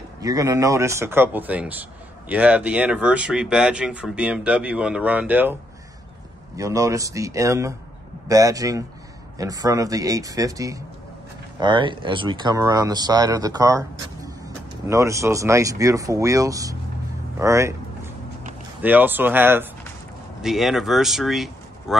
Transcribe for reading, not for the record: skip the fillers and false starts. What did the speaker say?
You're gonna notice a couple things. You have the anniversary badging from BMW on the Rondell. You'll notice the M badging in front of the 850. All right, as we come around the side of the car, notice those nice, beautiful wheels. All right. They also have the anniversary